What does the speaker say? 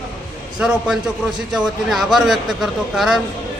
सर्व पंचक्रोशीच्या वतीने आभार व्यक्त करतो, कारण.